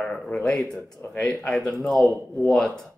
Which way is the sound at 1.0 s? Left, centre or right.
Left.